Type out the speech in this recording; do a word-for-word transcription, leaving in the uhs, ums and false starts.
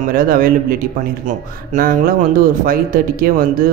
மாதிரியாவது availability பண்ணியிருக்கணும். நாங்களாம் வந்து ஒரு ஃபைவ் தேர்ட்டிக்கே வந்து.